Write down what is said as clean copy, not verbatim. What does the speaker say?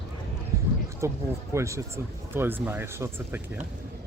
Хто був в Польщі, той знає, що це таке.